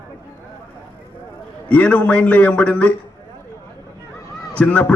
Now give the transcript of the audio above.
ఏనుగు మైండ్లో ఏం పడింది? చిన్నప్పుడు.